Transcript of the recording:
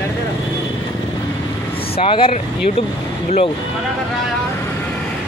Sagar YouTube blog.